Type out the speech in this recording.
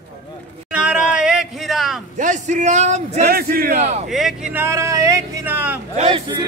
नारा एक ही राम, जय श्री राम, जय श्री राम। एक ही नारा एक ही नाम, जय श्री।